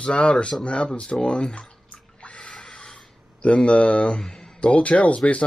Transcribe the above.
Out or something happens to one, then the whole channel's based